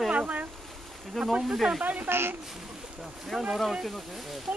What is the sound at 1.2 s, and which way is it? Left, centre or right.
Speech, right.